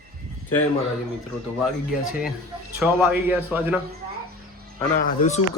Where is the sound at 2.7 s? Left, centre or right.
Centre.